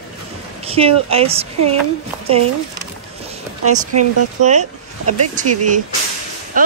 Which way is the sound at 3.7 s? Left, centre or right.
Right.